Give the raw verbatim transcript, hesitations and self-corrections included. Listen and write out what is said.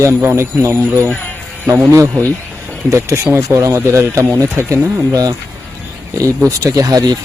আমরা অনেক নম্র নমনীয় হই, কিন্তু একটা সময় পর আমাদের আর এটা মনে থাকে না, আমরা এই বোঝটাকে হারিয়ে।